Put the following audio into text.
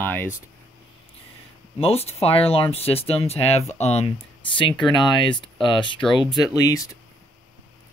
Most fire alarm systems have synchronized strobes at least.